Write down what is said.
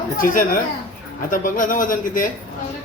चिचन ना आता बघला ना वजन किती आहे?